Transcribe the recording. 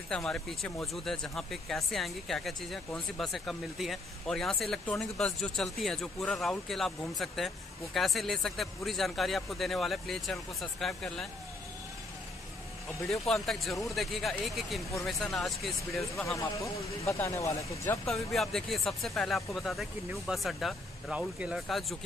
हमारे पीछे मौजूद है, जहाँ पे कैसे आएंगे, क्या क्या चीज़ें, कौन सी बसें कब मिलती हैं और यहाँ से इलेक्ट्रॉनिक बस जो चलती है, जो पूरा राउरकेला आप घूम सकते हैं, वो कैसे ले सकते हैं, पूरी जानकारी आपको देने वाले हैं। प्लीज चैनल को सब्सक्राइब कर लें और वीडियो को अंत तक जरूर देखिएगा। एक एक इन्फॉर्मेशन आज के इस वीडियो में हम आपको बताने वाले हैं। तो जब कभी भी आप देखिए, सबसे पहले आपको बता दें कि न्यू बस अड्डा राउरकेला का, जो कि